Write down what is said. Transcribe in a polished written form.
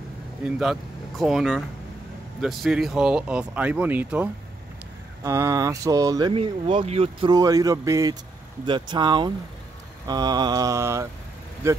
In that corner, the City Hall of Aibonito. So let me walk you through a little bit the town. The